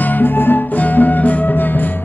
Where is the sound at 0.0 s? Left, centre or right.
Left.